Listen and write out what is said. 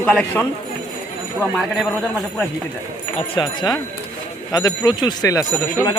Collection পুরো মার্কেটে এবার রোজার মাসে পুরো হিট এটা। আচ্ছা আচ্ছা, তাদের প্রচুর সেল আছে দর্শক।